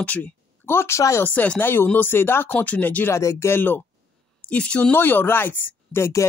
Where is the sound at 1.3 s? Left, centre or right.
Left.